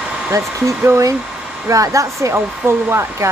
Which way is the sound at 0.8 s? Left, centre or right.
Right.